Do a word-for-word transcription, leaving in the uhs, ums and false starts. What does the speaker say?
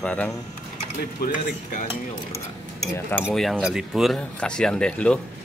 Bareng. Liburnya Rika ora. Ya, kamu yang nggak libur, kasihan deh lo.